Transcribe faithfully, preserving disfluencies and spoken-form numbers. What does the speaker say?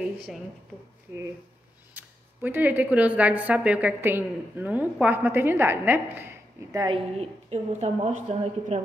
Gente, porque muita gente tem curiosidade de saber o que é que tem num quarto de maternidade, né? E daí eu vou estar mostrando aqui pra